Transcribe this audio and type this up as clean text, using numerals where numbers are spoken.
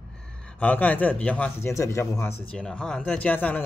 好，刚才这个比较花时间，这个比较不花时间了哈。再加上那个。